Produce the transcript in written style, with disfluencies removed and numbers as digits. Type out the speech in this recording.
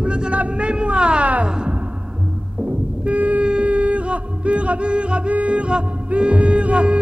De la mémoire. Pure, pure, pure, pure, pure.